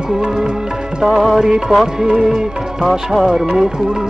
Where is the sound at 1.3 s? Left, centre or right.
Right.